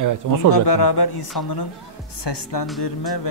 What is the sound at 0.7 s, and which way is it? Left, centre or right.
Speech, left.